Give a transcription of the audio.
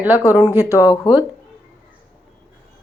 करून घेतो आहोत.